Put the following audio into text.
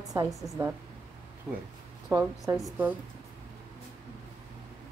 Size is that? 12. 12, size 12.